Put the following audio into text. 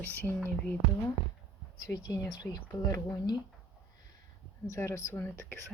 Осіннє відео цвітіння своїх пеларгоній. Зараз вони такі.